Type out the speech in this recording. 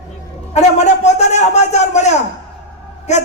અને મને પોતાને સમાચાર મળ્યા કે.